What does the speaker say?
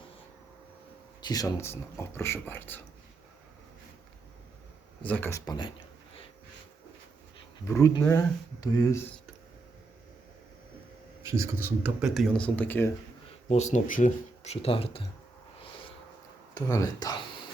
Cisza nocna. O, proszę bardzo. Zakaz palenia. Brudne to jest. Wszystko to są tapety i one są takie mocno przytarte. Toaleta.